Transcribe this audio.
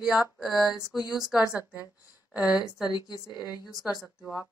लिए आप इसको यूज़ कर सकते हैं, इस तरीके से यूज़ कर सकते हो आप।